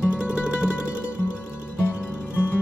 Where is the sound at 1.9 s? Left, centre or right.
Left.